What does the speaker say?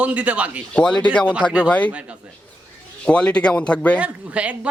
Phone দিতে বাকি। Quality কেমন থাকবে ভাই? কোয়ালিটি কেমন থাকবে? একবার।